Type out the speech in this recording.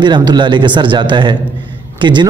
रहमतुल्लाह अलैह के सर जाता है कि जिन्होंने।